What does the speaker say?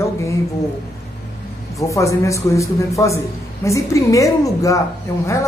alguém, vou fazer minhas coisas que eu tenho que fazer. Mas em primeiro lugar, é um